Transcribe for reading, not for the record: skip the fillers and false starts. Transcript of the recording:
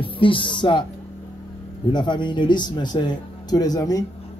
Fils de la famille Nelis, mais c'est tous les amis.